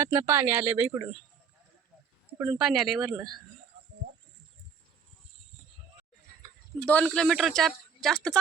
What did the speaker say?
त्यातनं पाणी आले बाई इकडून, इकडून पाणी आले वरनं. 2 किलोमीटरच्या जास्त.